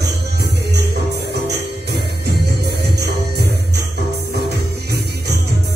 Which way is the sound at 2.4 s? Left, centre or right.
Right.